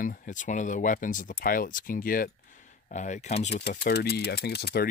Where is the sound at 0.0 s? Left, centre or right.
Left.